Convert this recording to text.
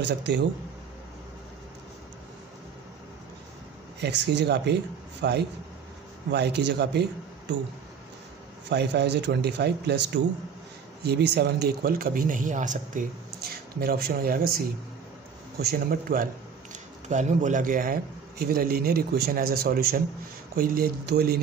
कर सकते हो, x की जगह पे 5, y की जगह पे 2, 5 5 से 25 प्लस 2, ये भी 7 के इक्वल कभी नहीं आ सकते, तो मेरा ऑप्शन हो जाएगा सी। क्वेश्चन नंबर 12 में बोला गया है if a linear equation as a solution, कोई दो लीनियर।